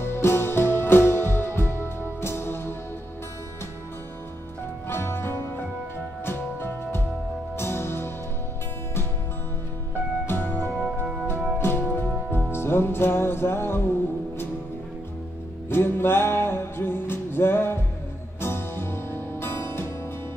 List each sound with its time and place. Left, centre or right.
0.0 s music: left
4.8 s music: left
10.2 s music: left
15.7 s music: left